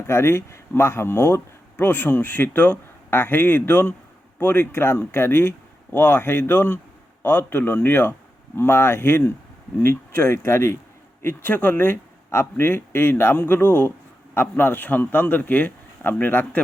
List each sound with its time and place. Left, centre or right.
0.1 s a man's voice: left